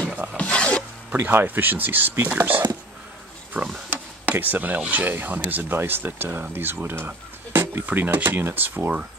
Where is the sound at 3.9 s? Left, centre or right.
Right.